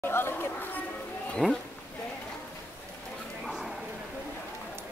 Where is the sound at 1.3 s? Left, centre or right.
Centre.